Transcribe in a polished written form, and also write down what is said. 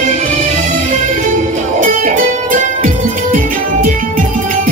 (no speech)